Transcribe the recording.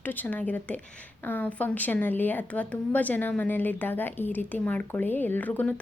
ಚೆನ್ನಾಗಿರುತ್ತೆ. ಫಂಕ್ಷನಲ್ಲಿ ಅಥವಾ ತುಂಬ ಜನ ಮನೆಯಲ್ಲಿದ್ದಾಗ ಈ ರೀತಿ ಮಾಡ್ಕೊಳ್ಳಿ, ಎಲ್ರಿಗೂ.